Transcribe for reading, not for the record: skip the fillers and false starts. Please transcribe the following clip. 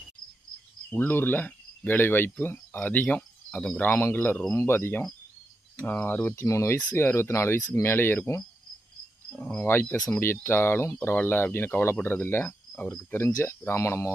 உள்ளூரில் வேலைவாய்ப்பு அதிகம், அதுவும் கிராமங்களில் ரொம்ப அதிகம். 63 வயசு 64 வயசுக்கு மேலேயே இருக்கும். வாய் பேச முடியாட்டாலும் பரவாயில்ல அப்படின்னு கவலைப்படுறதில்ல. அவருக்கு தெரிஞ்ச கிராமம் நம்ம.